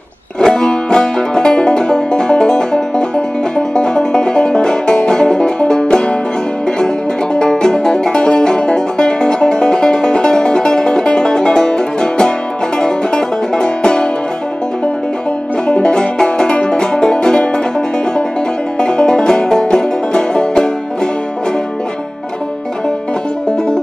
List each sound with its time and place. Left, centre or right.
0.4 s music: centre
7.3 s music: centre
15.6 s music: centre
18.8 s music: centre